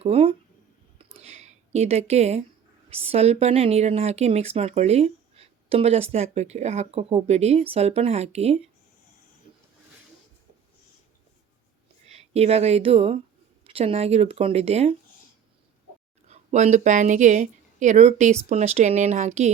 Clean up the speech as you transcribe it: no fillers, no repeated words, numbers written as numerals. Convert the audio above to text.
ಇದಕ್ಕೆ ಸ್ವಲ್ಪನೇ ನೀರನ್ನು ಹಾಕಿ ಮಿಕ್ಸ್ ಮಾಡ್ಕೊಳ್ಳಿ. ತುಂಬ ಜಾಸ್ತಿ ಹಾಕೋಕೆ ಹೋಗಬೇಡಿ, ಸ್ವಲ್ಪನೇ ಹಾಕಿ. ಇವಾಗ ಇದು ಚೆನ್ನಾಗಿ ರುಬ್ಕೊಂಡಿದೆ. ಒಂದು ಪ್ಯಾನಿಗೆ 2 ಟೀ ಸ್ಪೂನಷ್ಟು ಎಣ್ಣೆಯನ್ನು ಹಾಕಿ.